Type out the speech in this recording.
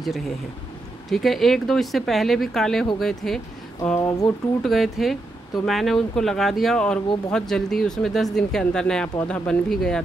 रहे हैं, ठीक है। एक दो इससे पहले भी काले हो गए थे और वो टूट गए थे, तो मैंने उनको लगा दिया और वो बहुत जल्दी उसमें 10 दिन के अंदर नया पौधा बन भी गया।